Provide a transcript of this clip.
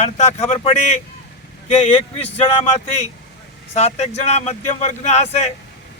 જાણતા ખબર પડી કે 21 જણામાંથી 7 જણા મધ્યમ વર્ગના હશે.